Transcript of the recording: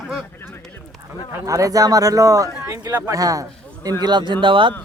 আর এই যে আমার হলো, হ্যাঁ, ইনকিলাব জিন্দাবাদ।